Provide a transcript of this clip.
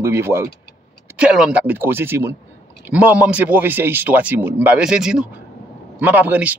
Premye fwa wi. Tèlman m t ap met koze timoun. Manman m se pwofesè istwa timoun. M pa bezwen di nou. M ap aprann istwa.